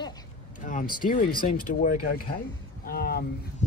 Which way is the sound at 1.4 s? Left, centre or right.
Left.